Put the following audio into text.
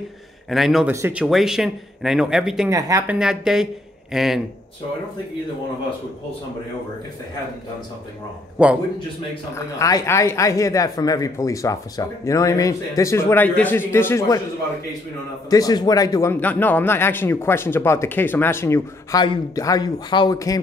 And I know the situation, and I know everything that happened that day, and So I don't think either one of us would pull somebody over if they hadn't done something wrong. Well, we wouldn't just make something up. I hear that from every police officer. Okay, you know what I mean? This is what I this is what questions about a case we know nothing about. This is what I do. I'm not asking you questions about the case. I'm asking you how it came.